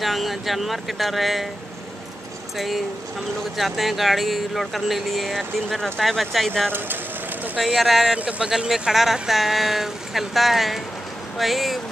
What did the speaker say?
जानवर के डर है। कहीं हम लोग जाते हैं गाड़ी लोड करने के लिए, दिन भर रहता है बच्चा इधर, तो कहीं यार उनके बगल में खड़ा रहता है, खेलता है, वही।